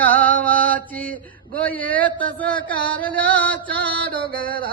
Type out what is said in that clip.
गावाची गोयेतस कारल्याच्या डोंगरा.